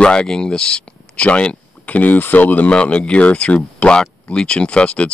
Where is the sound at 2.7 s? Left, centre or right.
Left.